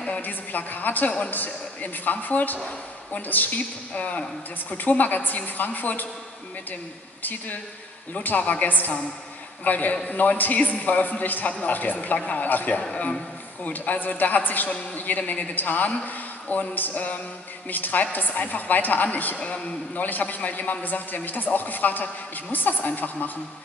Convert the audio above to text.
Diese Plakate und in Frankfurt, und es schrieb das Kulturmagazin Frankfurt mit dem Titel Luther war gestern, weil wir 9 Thesen veröffentlicht hatten auf diesem Plakat. Ach ja. Gut, also da hat sich schon jede Menge getan und mich treibt das einfach weiter an. Neulich habe ich mal jemandem gesagt, der mich das auch gefragt hat, ich muss das einfach machen.